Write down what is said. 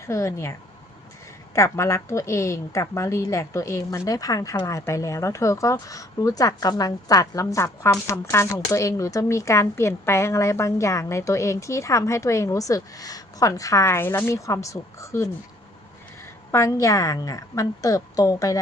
ธอเนี่ย กลับมารักตัวเอง กลับมา relax ตัวเองมันได้พังทลายไปแล้ว แล้วเธอก็รู้จักกำลังจัดลำดับความสำคัญของตัวเอง หรือจะมีการเปลี่ยนแปลงอะไรบางอย่างในตัวเองที่ทำให้ตัวเองรู้สึกผ่อนคลายและมีความสุขขึ้น บางอย่างอ่ะ มันเติบโตไปแล้ว